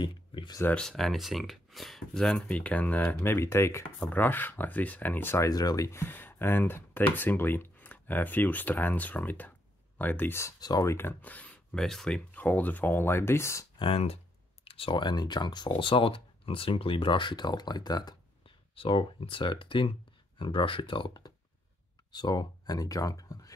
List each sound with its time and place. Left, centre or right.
0.0 s a sound: left
0.7 s speech: centre; by 3.2 s left
3.2 s speech: left
5.5 s speech: left
5.9 s speech: left
10.6 s speech: left
10.9 s speech: left
11.8 s speech: centre
12.4 s speech: left
14.9 s speech: left
18.9 s speech: left
22.1 s speech: left